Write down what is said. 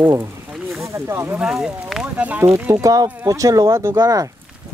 Tus ko puas tsawg lus tus ko na?